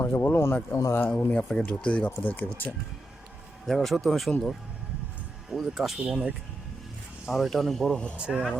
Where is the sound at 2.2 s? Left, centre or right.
Left.